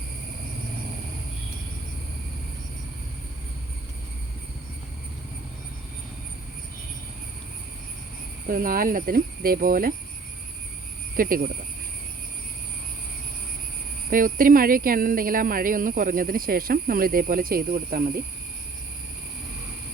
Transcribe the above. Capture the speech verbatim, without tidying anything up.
അപ്പോൾ നാലെണ്ണത്തിനും ഇതേപോലെ കെട്ടിക്കൊടുക്കാം. അപ്പോൾ ഒത്തിരി മഴയൊക്കെ ആണെന്നുണ്ടെങ്കിൽ ആ മഴയൊന്ന് കുറഞ്ഞതിന് ശേഷം നമ്മൾ ഇതേപോലെ ചെയ്ത് കൊടുത്താൽ മതി.